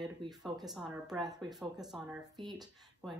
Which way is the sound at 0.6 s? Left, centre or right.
Centre.